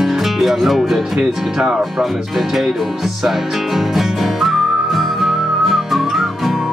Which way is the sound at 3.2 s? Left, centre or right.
Centre.